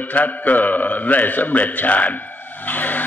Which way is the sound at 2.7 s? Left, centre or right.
Left.